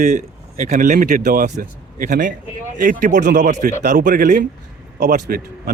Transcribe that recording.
এখানে লিমিটেড দেওয়া আছে, এখানে 80 পর্যন্ত ওভার স্পিড, তার উপরে গেলেই ওভার স্পিড।